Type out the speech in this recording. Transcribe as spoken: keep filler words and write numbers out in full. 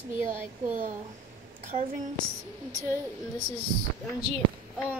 Be like little carvings into it, and this is on G. Oh,